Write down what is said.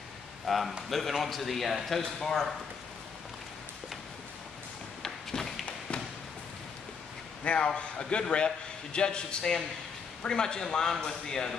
Moving on to the toes to bar. Now, a good rep, the judge should stand pretty much in line with the